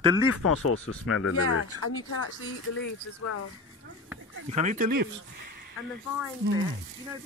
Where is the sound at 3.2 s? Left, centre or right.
Left.